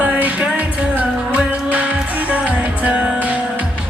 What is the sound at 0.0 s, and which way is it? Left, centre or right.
Music, right.